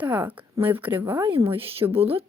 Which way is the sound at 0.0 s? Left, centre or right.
Centre.